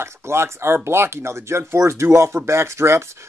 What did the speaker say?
Glocks are blocky. Now, the Gen 4s do offer back straps.